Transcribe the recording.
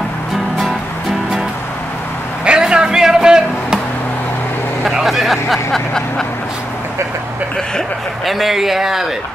And it knocked me out of bed. That was it. And there you have it.